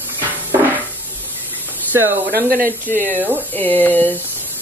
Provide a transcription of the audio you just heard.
So what I'm gonna do is